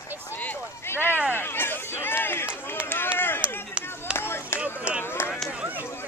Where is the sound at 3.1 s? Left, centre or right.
Left.